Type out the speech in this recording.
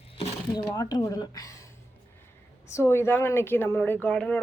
கொஞ்சம் வாட்ரு விடணும். ஸோ இதாங்க இன்றைக்கி நம்மளுடைய கார்டனோட.